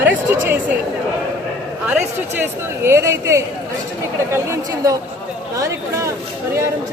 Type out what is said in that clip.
Arrest చేస్తూ ఏదైతే నష్టం ఇక్కడ కలిగించిందో దానికి కూడా పరిహారం.